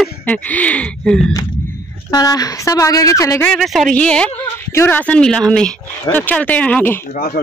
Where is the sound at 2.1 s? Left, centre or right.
Left.